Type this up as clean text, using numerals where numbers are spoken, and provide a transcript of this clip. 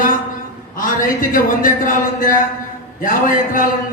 ఆ రైతుకి 100 ఎకరాలు ఉందా, 50 ఎకరాలు.